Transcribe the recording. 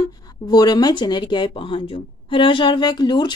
որը մեծ էներգիա է պահանջում։ Հրաժարվեք լուրջ։